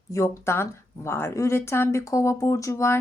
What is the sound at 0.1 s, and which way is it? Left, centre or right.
Speech, left.